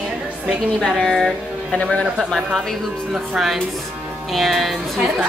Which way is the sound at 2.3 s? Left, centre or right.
Centre.